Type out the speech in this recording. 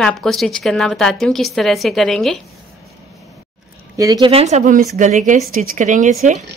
मैं आपको स्टिच करना बताती हूँ किस तरह से करेंगे। ये देखिए फ्रेंड्स, अब हम इस गले के स्टिच करेंगे इसे।